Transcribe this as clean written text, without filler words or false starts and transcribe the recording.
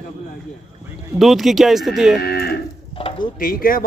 दूध की क्या स्थिति है? दूध ठीक है।